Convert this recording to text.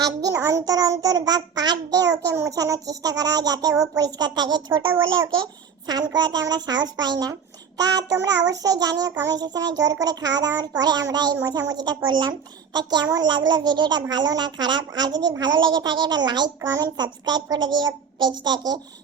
একদিন অন্তর অন্তর বা per day okay মোছানোর চেষ্টা করা হয় যাতে ও পরিষ্কার থাকে। ছোট বলে ওকে স্নান করাতে আমরা সাহস পাই না। তা তোমরা অবশ্যই জানিও কমেন্ট সেকশনে। জোর করে খাওয়া দাওয়ার পরে আমরা এই মোছামুছিটা করলাম। তা কেমন লাগলো ভিডিওটা, ভালো না খারাপ? আর যদি ভালো লেগে থাকে একটা like, comment, subscribe করে দিও পেজটাকে।